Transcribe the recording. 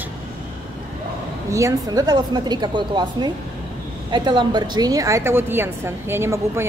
Йенсен. Это вот смотри, какой классный. Это Lamborghini, а это вот Йенсен. Я не могу понять.